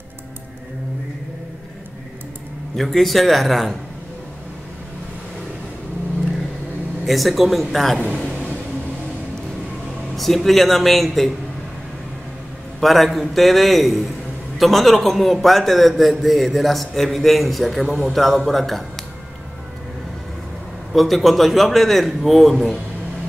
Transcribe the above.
Yo quise agarrar ese comentario simple y llanamente para que ustedes, tomándolo como parte de las evidencias que hemos mostrado por acá. Porque cuando yo hablé del bono